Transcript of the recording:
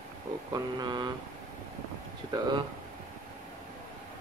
Của con sư tử.